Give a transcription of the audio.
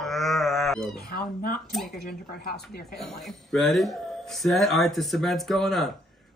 How not to make a gingerbread house with your family. Ready? Set. All right, the cement's going on.